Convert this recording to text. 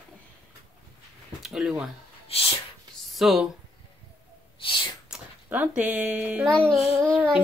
Only one. So, plantain. Money.